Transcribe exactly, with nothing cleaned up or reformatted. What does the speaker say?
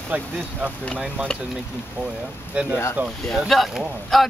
Like this after nine months of making poi, yeah? Then Yeah, the stone. yeah. The, uh,